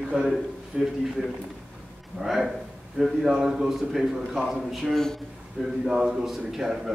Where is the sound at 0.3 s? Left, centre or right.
Centre.